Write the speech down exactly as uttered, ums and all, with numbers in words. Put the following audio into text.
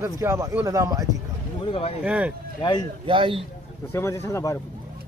Gaskiya ba yau na za mu aje ka. Dubu huɗu gaba ɗaya. Eh. Yayi. Yayi. To sai mun je can zan ba da kuɗi.